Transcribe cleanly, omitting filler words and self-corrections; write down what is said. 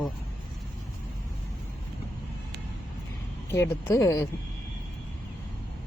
எடுத்து.